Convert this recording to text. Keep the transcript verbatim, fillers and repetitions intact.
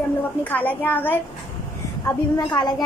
हम लोग अपनी खाला के यहाँ आ गए। अभी भी मैं खाला के।